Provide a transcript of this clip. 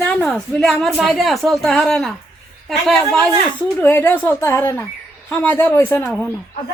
জানোস বলে আমার বাইরে চলতে হারে না, একটা বাইরে ছুট হয়ে চলতে হারে না, আমাদের রয়েছে না হনো।